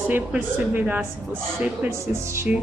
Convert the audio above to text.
Você perseverar, se você persistir,